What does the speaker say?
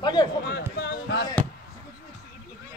Tak jest!